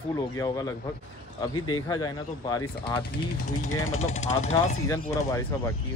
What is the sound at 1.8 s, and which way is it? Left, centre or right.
Speech, centre.